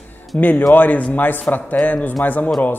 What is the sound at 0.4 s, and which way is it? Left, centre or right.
A woman's voice, left.